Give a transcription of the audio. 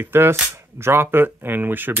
This, drop it, and we should